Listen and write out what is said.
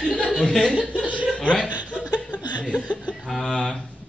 Okay? Alright? Okay.